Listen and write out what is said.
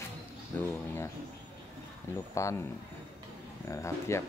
ดูเป็นไง รูปปั้น นะครับเทียบ